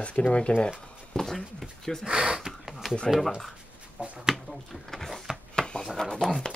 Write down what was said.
スキルもいけねえ。 9000。 9000。バサカがドン。